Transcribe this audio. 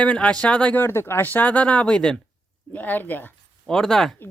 Demin aşağıda gördük. Aşağıda ne yapıydın? Nerede? Orada.